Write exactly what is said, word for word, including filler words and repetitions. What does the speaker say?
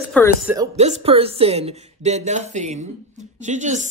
This person, oh, this person did nothing. She just